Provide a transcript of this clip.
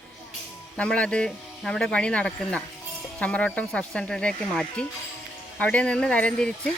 നമ്മളത് നമ്മുടെ പണി നടക്കുന്ന ചമ്രവട്ടം സബ് സെൻറ്ററിലേക്ക് മാറ്റി അവിടെ നിന്ന് തരംതിരിച്ച്.